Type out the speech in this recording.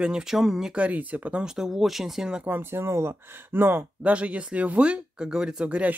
Ни в чем не корите, потому что его очень сильно к вам тянуло. Но даже если вы, как говорится, в горящую